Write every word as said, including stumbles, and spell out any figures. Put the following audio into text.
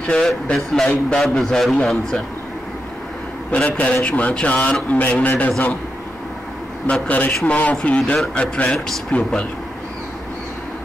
Dislike the bizarre answer. फिर है करिश्मा, charm, magnetism. The charisma of leader attracts people.